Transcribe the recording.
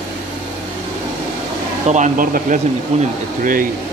طبعا برضك لازم يكون ال tray.